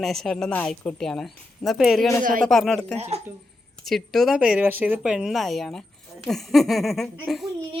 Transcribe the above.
ഗണേശേട്ടന്റെ നായ്ക്കുട്ടിയാണ്. എന്നാ പേര് ഗണേശേട്ടാ പറഞ്ഞു കൊടുത്തേ? ചിട്ടു എന്നാ പേര്. പക്ഷെ ഇത് പെണ്ണായിയാണ്. കുഞ്ഞിനെ.